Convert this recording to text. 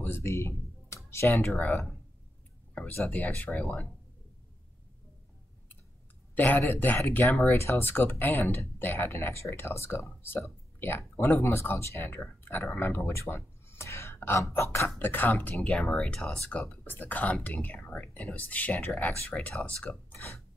Was the Chandra, or was that the X-ray one? They had a gamma ray telescope and they had an X-ray telescope. So yeah, one of them was called Chandra. I don't remember which one. The Compton Gamma Ray Telescope. It was the Compton Gamma Ray, and it was the Chandra X-ray Telescope.